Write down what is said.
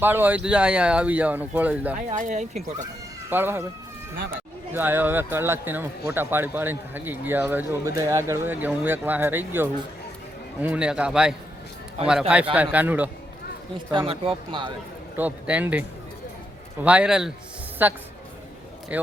પાડવા હોય તો જા, અહીંયા આવી જવાનું ખોડલધામ. અહીંથી ફોટો. પાડવા ભાઈ? ના ભાઈ. જો આ હવે કલાકથી અમે ફોટા પાડી પાડીને થાકી ગયા. હવે જો બધા આગળ વયા ગયા, હું એક વાહે રહી ગયો છું. હું ને એક આ ભાઈ અમારા ફાઈવ સ્ટાર કાનુડો. ઇન્સ્ટામાં ટોપમાં આવે. ટોપ ટ્રેન્ડિંગ વાયરલ શખ્સ.